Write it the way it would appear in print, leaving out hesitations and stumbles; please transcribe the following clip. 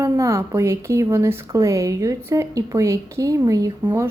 По якій вони склеюються і по якій ми їх можемо.